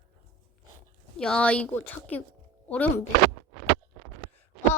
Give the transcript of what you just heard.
야, 이거 찾기 어려운데.